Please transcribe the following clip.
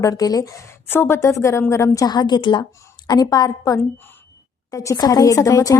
Order केले. सोबतच गरम गरम चहा घेतला आणि पार्थ पण त्याची खारी एकदमच.